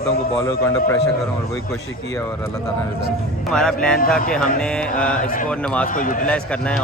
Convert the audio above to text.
हूँ कि बॉलर को अंडर प्रेशर करूँ और वही कोशिश की है और अल्लाह ताला ने रिजल्ट। हमारा प्लान था कि हमने इसको नवाज़ को यूटिलाइज़ करना है।